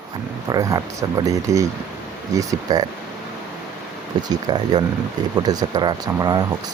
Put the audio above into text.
วันพฤหัสบดีที่ 28 พฤศจิกายน ปีพุทธศักราช